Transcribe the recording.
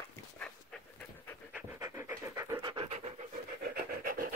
(no speech)